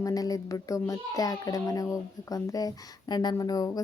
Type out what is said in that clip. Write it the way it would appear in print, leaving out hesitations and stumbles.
ಮನೇಲಿ ಇದ್ಬಿಟ್ಟು ಮತ್ತೆ ಆ ಕಡೆ ಮನೆಗೆ ಹೋಗ್ಬೇಕು ಅಂದರೆ ಗಂಡನ ಮನೆಗೆ ಹೋಗ್ಬೇಕು.